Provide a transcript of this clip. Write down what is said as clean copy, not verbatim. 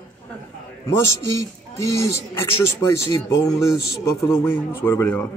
Must eat these extra spicy boneless buffalo wings, whatever they are.